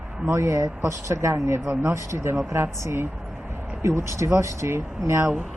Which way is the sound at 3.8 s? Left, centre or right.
Right.